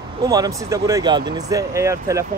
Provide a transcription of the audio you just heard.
Umarım siz de buraya geldiğinizde eğer telefon